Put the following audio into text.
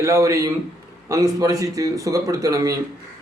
എല്ലാവരെയും അങ്ങ് സ്പർശിച്ച് സുഖപ്പെടുത്തണമേ.